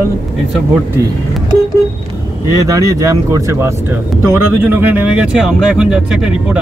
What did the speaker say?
এইসব ভর্তি। এ দাঁড়িয়ে জ্যাম করছে বাসটা। তো ওরা দুজন ওখানে নেমে গেছে, আমরা এখন যাচ্ছি একটা রিপোর্ট।